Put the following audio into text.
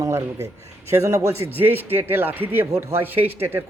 বাংলার বুকে। সেজন্য বলছি, যেই স্টেটে লাঠি দিয়ে ভোট হয় সেই স্টেটের।